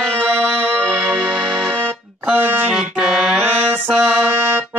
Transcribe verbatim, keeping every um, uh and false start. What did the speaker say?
अजी कैसा।